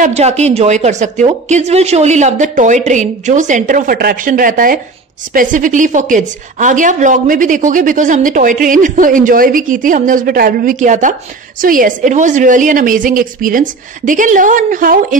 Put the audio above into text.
आप जाके एंजॉय कर सकते हो। Kids will surely love the toy train जो centre of attraction रहता है specifically for kids. आगे आप व्लॉग में भी देखोगे because हमने toy train enjoy भी की थी, हमने उस पर ट्रैवल भी किया था। So yes, it was really an amazing experience. They can learn how.